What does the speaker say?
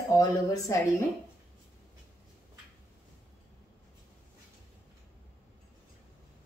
All over sari में।